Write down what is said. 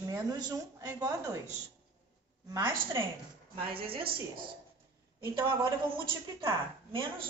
Menos 1 é igual a 2. Mais treino, mais exercício. Então, agora eu vou multiplicar. Menos